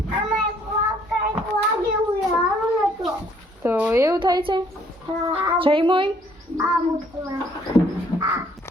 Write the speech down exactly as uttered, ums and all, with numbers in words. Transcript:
આમાં એક વાગ કંઈક વાગે એવું સારું નતું. તો એવું થાય છે. હા. જયમોય. આ બુટમાં.